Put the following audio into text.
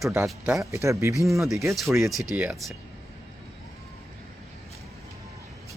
ডাঁটটা এটার বিভিন্ন দিকে ছড়িয়ে ছিটিয়ে আছে।